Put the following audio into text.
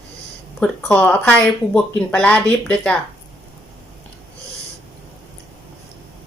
ขออภัยผู้บ่กินปลาร้าดิบเด้อจ้ะ